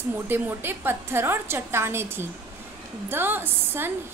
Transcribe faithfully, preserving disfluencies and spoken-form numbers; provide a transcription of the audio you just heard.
मोटे मोटे पत्थर और चट्टाने थी। The sun.